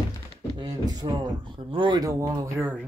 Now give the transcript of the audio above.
And so I really don't want to hear it.